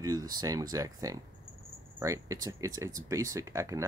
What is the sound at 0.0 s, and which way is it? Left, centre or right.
Speech, centre.